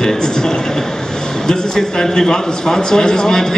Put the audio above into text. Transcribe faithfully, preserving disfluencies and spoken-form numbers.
Das ist jetzt dein privates Fahrzeug? Das ist mein